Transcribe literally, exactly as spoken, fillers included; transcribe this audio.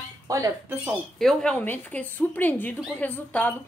Olha, pessoal, eu realmente fiquei surpreendido com o resultado.